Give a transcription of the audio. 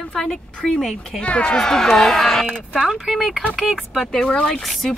Find a pre-made cake, which was the goal. I found pre-made cupcakes, but they were like super